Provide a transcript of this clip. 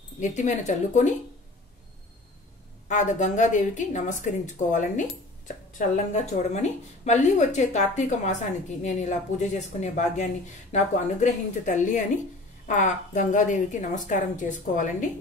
నెత్తి మీద చల్లుకొని ఆ గంగాదేవికి నమస్కరించుకోవాలండి. చల్లంగా చూడమని, మళ్ళీ వచ్చే కార్తీక మాసానికి నేను ఇలా పూజ చేసుకునే భాగ్యాన్ని నాకు అనుగ్రహించు తల్లి అని ఆ గంగాదేవికి నమస్కారం చేసుకోవాలండి.